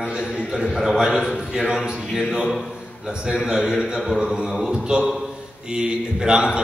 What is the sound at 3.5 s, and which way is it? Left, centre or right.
A man's voice, centre.